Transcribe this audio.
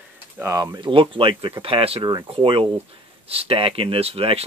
It looked like the capacitor and coil stack in this was actually